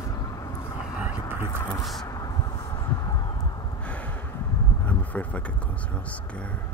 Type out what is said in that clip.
I'm already pretty close. I'm afraid if I get closer, I'll scare.